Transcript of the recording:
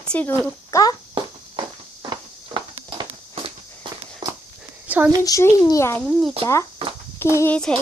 같이 놀까? 저는 주인이 아닙니다.